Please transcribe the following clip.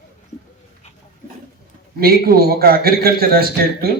మీకు ఒక agriculture assistant.